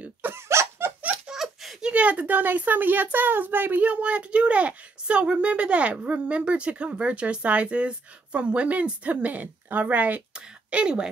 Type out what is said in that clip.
You're gonna have to donate some of your toes, baby. You don't want to have to do that. So remember that. Remember to convert your sizes from women's to men. All right. Anyway.